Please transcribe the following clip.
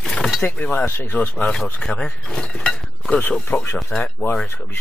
I think we might have some exhaust manifolds coming. I've got to sort of prop shaft out, wiring's got to be